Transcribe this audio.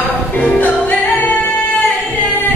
Away.